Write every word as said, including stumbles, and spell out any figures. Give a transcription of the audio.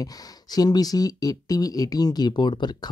C N B C T V eighteen की report पर।